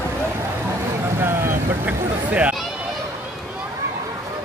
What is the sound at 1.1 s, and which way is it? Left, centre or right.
Vehicle, right.